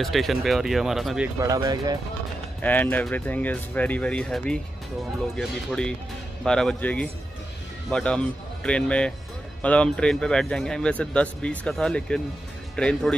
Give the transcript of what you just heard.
Station पे, और ये हमारा भी एक बड़ा बैग है and everything is very very heavy. तो हम लोग अभी थोड़ी 12 बजेगी, बट हम ट्रेन में, मतलब हम ट्रेन पे बैठ जाएंगे। वैसे 10:20 का था, लेकिन ट्रेन थोड़ी।